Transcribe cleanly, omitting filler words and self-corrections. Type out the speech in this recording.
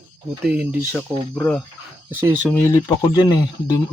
Buti hindi siya cobra. Kasi sumilip ako dyan eh.